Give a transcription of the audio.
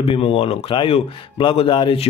Srbima u onom kraju, blagodareći.